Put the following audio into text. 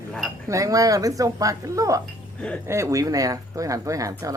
แลงมาก็นึ่งส้มปากกั๋นโลด เอ้ย อุ๋ยไปไหนอะ ต้วยหัน ต้วยหันเจ้า